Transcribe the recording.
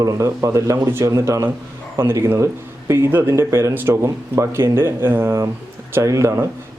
ഉണ്ട്. അപ്പോൾ അതെല്ലാം കൂടി ചേർന്നിട്ടാണ് വന്നിരിക്കുന്നത്. അപ്പോൾ ഇത് അതിന്റെ പേരൻറ്റ് സ്റ്റോക്കും ബാക്കി അതിന്റെ ചൈൽഡാണ്.